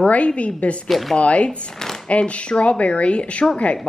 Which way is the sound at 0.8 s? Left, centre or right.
Centre.